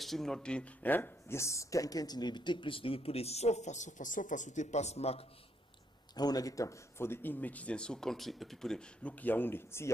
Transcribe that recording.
Extreme North dey, eh? Yes, kind kind thing dey be take place today wey people dey suffer, suffer, suffer sotey pass mark. How wuna get am for the image dem so, country people dem? Look Yaoundé. See.